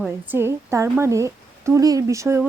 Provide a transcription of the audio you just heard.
হয় যে তার মানে তুলির বিষয়।